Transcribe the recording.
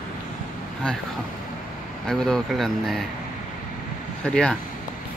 아이고, 아이고, 더 큰일 났네. 설이야.